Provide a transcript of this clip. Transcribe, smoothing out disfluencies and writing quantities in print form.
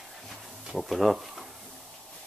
Open up.